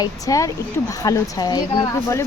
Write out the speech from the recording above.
ছায়া আর একটু ভালো ছায়া, এগুলোকে বলে।